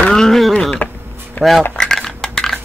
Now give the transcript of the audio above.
Well.